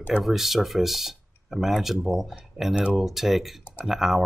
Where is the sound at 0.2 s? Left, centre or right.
Centre.